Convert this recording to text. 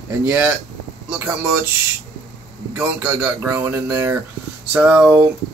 And yet, look how much gunk I got growing in there. So,